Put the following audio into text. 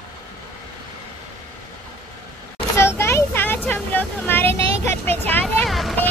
So guys, आज हम लोग हमारे नए घर पे जा रहे हैं। हमने